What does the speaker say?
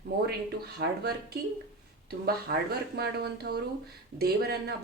More into hard working, ತುಂಬ hard work ಮಾಡುವಂಥವರು, ದೇವರನ್ನು.